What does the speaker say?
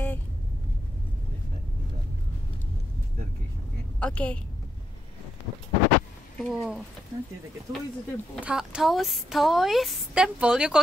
Staircase, okay? OK。おー。なんていうんだっけ、 Taoist temple。 Taoist temple よく。